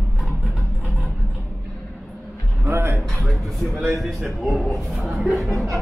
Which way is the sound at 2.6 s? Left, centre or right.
Right.